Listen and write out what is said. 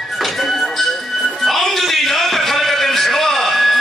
ᱟᱢ ᱡᱩᱫᱤ ᱤᱧᱟᱹᱜ ᱠᱟᱛᱷᱟ ᱞᱮᱠᱟᱛᱮᱢ ᱥᱮᱱᱚᱜᱼᱟ,